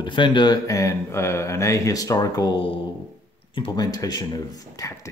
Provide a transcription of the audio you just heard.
Defender and an ahistorical implementation of tactics.